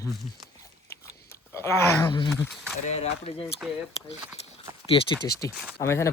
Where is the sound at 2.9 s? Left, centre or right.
Centre.